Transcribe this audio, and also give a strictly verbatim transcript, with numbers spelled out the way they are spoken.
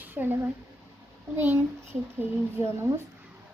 Şöyle bak. Bu da yeni televizyonumuz.